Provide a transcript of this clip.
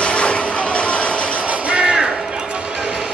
Where?